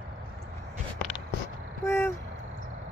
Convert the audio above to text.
Well,